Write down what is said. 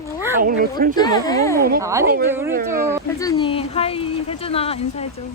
아, 오늘 왜 텐션 너무 너무 아니지, 우리 좀. 혜준이 hi. 혜준아, 인사해줘.